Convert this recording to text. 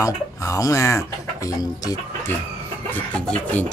Không nha. Chinh chích chinh chích chinh chích chinh.